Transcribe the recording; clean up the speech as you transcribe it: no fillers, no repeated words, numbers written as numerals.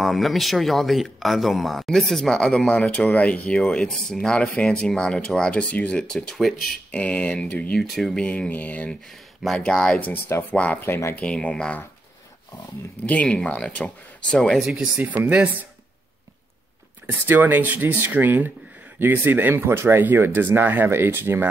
Let me show y'all the other monitor. This is my other monitor right here. It's not a fancy monitor. I just use it to Twitch and do YouTubing and my guides and stuff while I play my game on my gaming monitor. So as you can see from this, it's still an HD screen. You can see the input right here. It does not have an HDMI.